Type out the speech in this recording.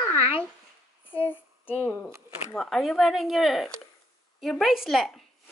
Hi, this is What are you wearing your bracelet?